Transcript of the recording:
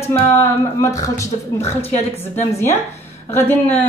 ما دخلت فيها ديك الزبدة مزيان، غادي.